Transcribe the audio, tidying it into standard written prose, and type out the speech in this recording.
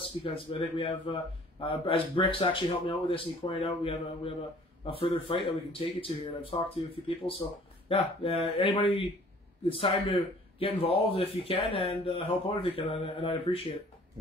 Because I think we have, as Bricks actually helped me out with this, and he pointed out we have a further fight that we can take it to here. And I've talked to a few people, so yeah, anybody, it's time to get involved if you can and help out if you can, and I'd appreciate it.